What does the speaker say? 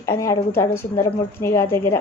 అని అడుగుతాడు సుందరమూర్తిని గారి దగ్గర.